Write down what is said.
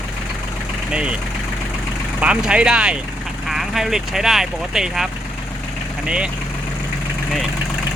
นี่ ปั๊มใช้ได้ หางไฮดรอลิกใช้ได้ปกติครับ อันนี้ นี่